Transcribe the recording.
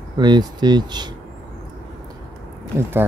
Listić. I tako.